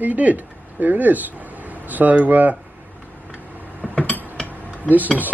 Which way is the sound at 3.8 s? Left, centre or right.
Left.